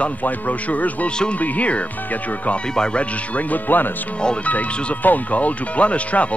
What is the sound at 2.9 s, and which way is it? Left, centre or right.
Speech, left.